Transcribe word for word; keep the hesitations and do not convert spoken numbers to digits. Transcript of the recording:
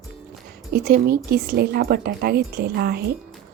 इथे मी किसलेला बटाटा घेतलेला आहे.